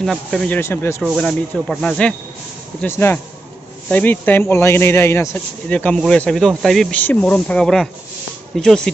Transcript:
Na coming generation bless kuribo koina ami etu prarthana ase. Etu nisina tai bi time olai kena yate ahi kena yate kam kuri ase sabi toh tai bi bishi morom thaka para nijor.